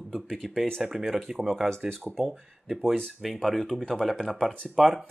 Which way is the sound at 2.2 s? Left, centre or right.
Centre.